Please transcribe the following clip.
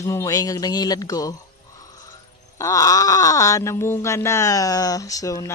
Mo moingag nangilad ko. Ah, namunga na. So na.